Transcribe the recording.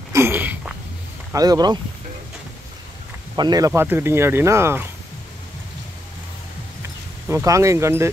அதுக்கப்புறம் பண்ணையில் பார்த்துக்கிட்டிங்க அப்படின்னா நம்ம காங்கேயம் கண்டு.